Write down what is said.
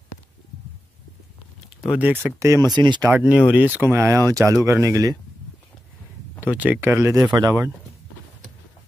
तो देख सकते हैं मशीन स्टार्ट नहीं हो रही है, इसको मैं आया हूँ चालू करने के लिए। तो चेक कर लेते हैं फटाफट।